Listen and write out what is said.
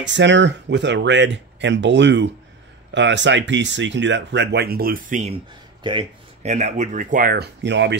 Center with a red and blue side piece, so you can do that red, white, and blue theme, okay? And that would require, you know, obviously.